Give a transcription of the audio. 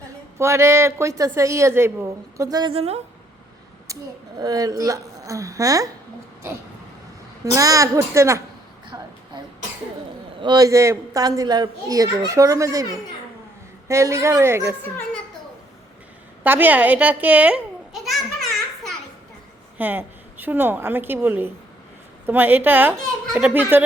পরে কইতাছে ইয়ে যাইব, কোন জায়গায় যেন? হ্যাঁ না ঘুরতে না, ওই যে তানজিলার ইয়ে যাবো, শোরুমে যাইব, হ্যাঁ লিগা রয়ে গেছে। তাবিয়া এটাকে হ্যাঁ শুনো আমি কি বলি, তোমার এটা এটা ভিতরে।